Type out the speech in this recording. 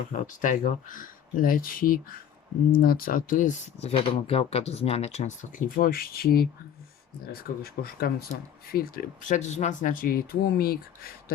Trochę od tego leci. No co, tu jest wiadomo gałka do zmiany częstotliwości. Zaraz kogoś poszukamy, co filtr, przedwzmacniacz i tłumik.